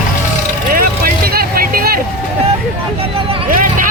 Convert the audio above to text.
पलटी कर, पलटी कर.